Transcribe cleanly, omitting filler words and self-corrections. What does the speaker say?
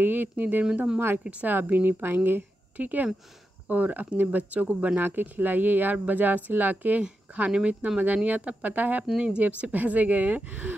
इतनी देर में तो हम मार्केट से आ भी नहीं पाएंगे, ठीक है। और अपने बच्चों को बना के खिलाइए यार, बाज़ार से ला के खाने में इतना मज़ा नहीं आता। पता है अपनी जेब से पैसे गए हैं।